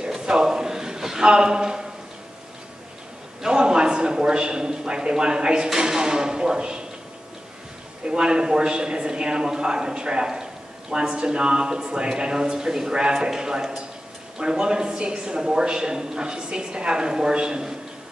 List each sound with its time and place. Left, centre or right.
0.0 s a sound: centre
3.4 s a man's voice: right
8.1 s a man's voice: right